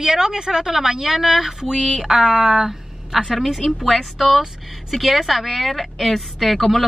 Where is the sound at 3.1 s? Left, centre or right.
Centre.